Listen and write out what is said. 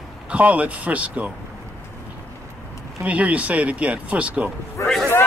Call it Frisco. Let me hear you say it again. Frisco. Frisco.